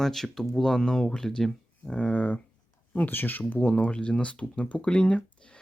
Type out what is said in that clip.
Начебто була на огляді, ну, точніше, було на огляді наступне покоління.